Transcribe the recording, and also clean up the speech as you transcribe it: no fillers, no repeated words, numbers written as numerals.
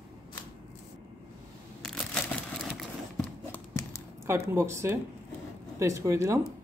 Cartoon বক্সে place করে দিলাম।